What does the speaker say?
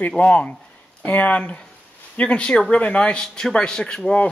Feet long. And you can see a really nice 2x6 wall.